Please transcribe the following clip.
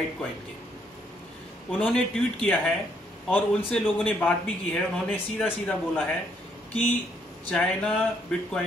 Coin के। उन्होंने tweet किया है और उनसे लोगों ने बात भी की है। उन्होंने सीधा सीधा बोला है कि चाइना बिटकॉइन।